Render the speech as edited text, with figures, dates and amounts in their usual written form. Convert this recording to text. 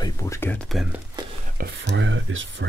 Able to get, then a fryer is very.